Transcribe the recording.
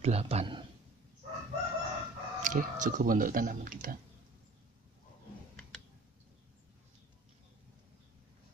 8. Oke, cukup untuk tanaman kita.